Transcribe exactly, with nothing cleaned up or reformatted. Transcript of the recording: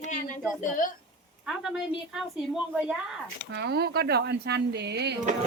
แค่นั้นซื้อ เอ้าทำไมมีข้าวสีม่วงด้วยย่า เอาก็ดอกอัญชันเด้